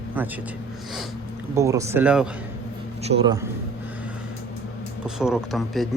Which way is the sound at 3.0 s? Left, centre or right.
Right.